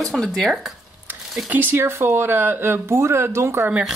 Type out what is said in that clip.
Van de Dirk. Ik kies hier voor Boeren Donker.